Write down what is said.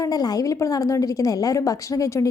ലൈവിൽ ഇപ്പോൾ നടന്നുകൊണ്ടിരിക്കുന്ന എല്ലാവരും ഭക്ഷണം കഴിച്ചുകൊണ്ടിരിക്കുന്ന.